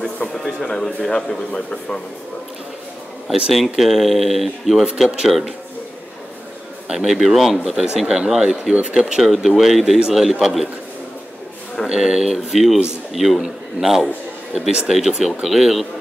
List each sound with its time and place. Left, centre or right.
0.0 s a sound: centre
1.5 s speech: centre
3.3 s speech: centre
6.9 s speech: centre
8.7 s speech: right
9.2 s speech: centre
11.9 s speech: centre